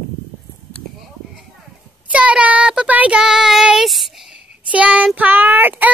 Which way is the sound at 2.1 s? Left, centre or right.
Right.